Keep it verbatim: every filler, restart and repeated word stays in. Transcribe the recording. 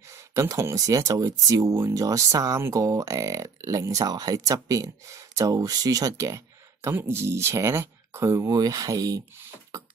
咁同時咧就會召喚咗三個誒靈獸喺側邊就輸出嘅。咁而且咧佢會係。